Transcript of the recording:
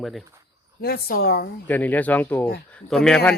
เบิดนี่ เหลือสอง เดี๋ยวนี้เหลือสองตัว จ้ะ ตัวแม่พัน